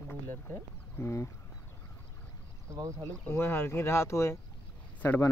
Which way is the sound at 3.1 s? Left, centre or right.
Left.